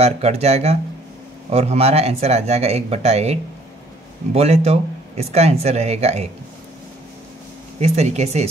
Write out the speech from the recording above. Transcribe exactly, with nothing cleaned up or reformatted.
बार cut जाएगा और हमारा आंसर आ जाएगा एक बटा एट, बोले तो इसका आंसर रहेगा एक। इस तरीके से।